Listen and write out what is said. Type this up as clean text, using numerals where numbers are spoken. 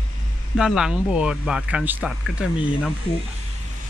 ด้านหลังโบสถ์บาดคันสตัดก็จะมีน้ำพุ